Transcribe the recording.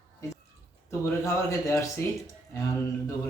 দুপুরে খাবার খেতে আসছি। এখন দুপুরে।